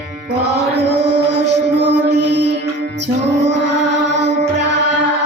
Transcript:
পরশমণি ছোঁয়াও।